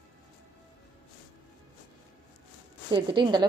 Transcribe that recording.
சேர்த்துட்டு இந்த அளவுக்கு.